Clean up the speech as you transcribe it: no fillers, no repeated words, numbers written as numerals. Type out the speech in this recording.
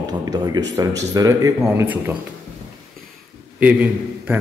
Bir daha göstərim sizlərə. Ev qanuni 3 otaqdır. Evin.